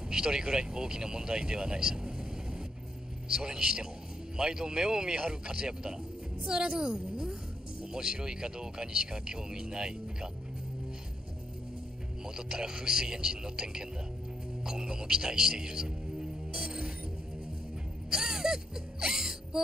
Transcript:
一人くらい大きな問題ではないさ。それにしても毎度目を見張る活躍だな。そらどうも。面白いかどうかにしか興味ないか。戻ったら風水エンジンの点検だ。今後も期待しているぞ。